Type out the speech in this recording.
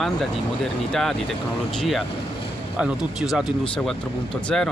Di modernità, di tecnologia. Hanno tutti usato Industria 4.0,